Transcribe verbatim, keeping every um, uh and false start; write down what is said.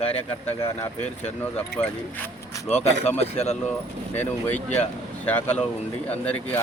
కార్యకర్తగా నా పేరు చెన్నోజ్ అప్పాజీ. లోకల్ సమస్యలలో నేను వైద్య శాఖలో ఉండి అందరికీ.